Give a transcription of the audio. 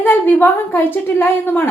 എന്നാൽ വിവാഹം കഴിച്ചിട്ടില്ല എന്നുമാണ്.